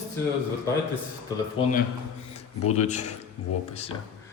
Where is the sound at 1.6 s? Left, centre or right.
Centre.